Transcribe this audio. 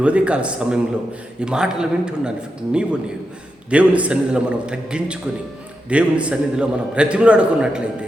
ఉదయకాల సమయంలో ఈ మాటలు వింటున్నాను. నీవు దేవుని సన్నిధిలో మనం తగ్గించుకొని దేవుని సన్నిధిలో మనం బ్రతిమలాడుకున్నట్లయితే.